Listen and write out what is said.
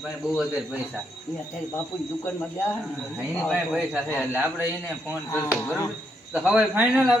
પાસે બહુ વધારે પૈસા. એ અત્યારે બાપુની દુકાનમાં ગયા ને. એની પાસે પૈસા છે એટલે આપણે એને ફોન કરશું, બરોબર? તો હવે ફાઇનલ.